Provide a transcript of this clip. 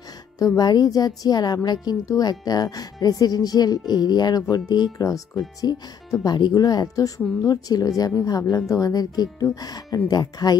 তো বাড়ি যাচ্ছি আর আমরা কিন্তু একটা রেসিডেন্সিয়াল এরিয়ার ওপর দিয়েই ক্রস করছি। তো বাড়িগুলো এত সুন্দর ছিল যে আমি ভাবলাম তোমাদেরকে একটু দেখাই।